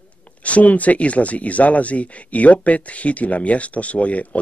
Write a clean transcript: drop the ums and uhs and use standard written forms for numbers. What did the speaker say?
Sunce izlazi i zalazi i opet hiti na mjesto svoje.